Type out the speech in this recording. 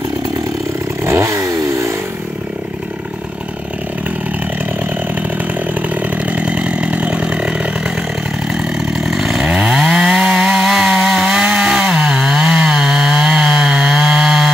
(no speech)